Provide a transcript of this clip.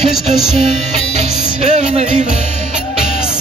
Heç qəşəng sevməyimə.